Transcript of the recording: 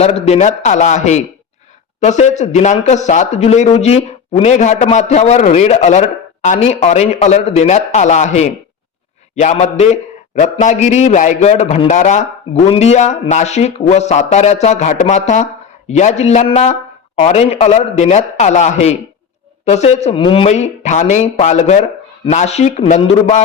Alert देण्यात आला आहे. तसेच दिनांक 7 जुलै रोजी पुणे घाटमाथ्यावर रेड अलर्ट आणि ऑरेंज अलर्ट देण्यात आला आहे. यामध्ये रत्नागिरी, रायगड, भंडारा, गोंदिया, नाशिक व साताऱ्याचा घाटमाथा या जिल्ह्यांना ऑरेंज अलर्ट देण्यात आला आहे. तसेच मुंबई, ठाणे, पालघर, नाशिक, नंदुरबार.